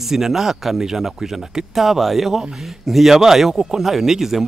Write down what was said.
Sinanahakana 100% ko itabayeho, ntiyabayeho kuko ntayo nigeze.